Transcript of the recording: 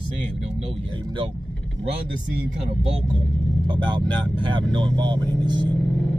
Saying we don't know yet, even though Rhonda seemed kind of vocal about not having no involvement in this shit.